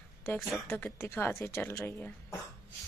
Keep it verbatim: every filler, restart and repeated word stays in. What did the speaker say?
देख सकते हो कितनी खांसी चल रही है।